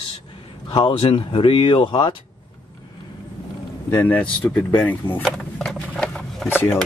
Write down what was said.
Housing real hot. Then that stupid bearing move. Let's see how.